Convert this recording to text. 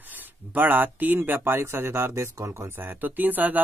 बड़ा 3 व्यापारिक साझेदार देश कौन कौन सा है? तो 3 साझेदार।